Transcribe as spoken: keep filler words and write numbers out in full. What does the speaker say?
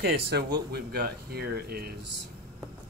Okay, so what we've got here is